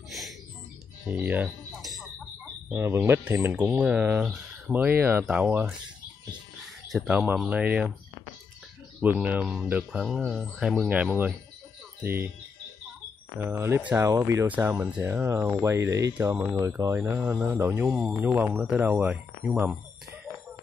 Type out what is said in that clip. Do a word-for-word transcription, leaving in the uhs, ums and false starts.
Thì uh, vườn mít thì mình cũng uh, mới tạo xịt tạo mầm này vườn được khoảng hai mươi ngày mọi người. Thì uh, clip sau, video sau mình sẽ quay để cho mọi người coi nó nó độ nhú nhú bông nó tới đâu rồi, nhú mầm.